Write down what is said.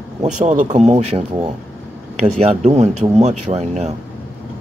What's all the commotion for? Because y'all doing too much right now.